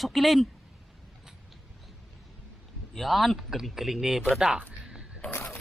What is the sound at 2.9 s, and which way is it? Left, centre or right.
A man's voice, centre.